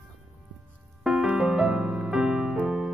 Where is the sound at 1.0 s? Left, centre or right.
Centre.